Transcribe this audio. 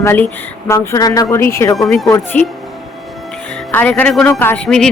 Normally মাংস রান্না করি সেরকমই করছি। আর এখানে কোনো কাশ্মীরি